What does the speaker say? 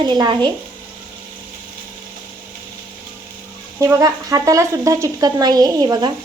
झालेला आहे. हे बघा, हाताला सुद्धा चिटकत नाहीये. हे बघा.